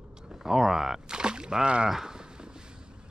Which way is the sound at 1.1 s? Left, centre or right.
Right.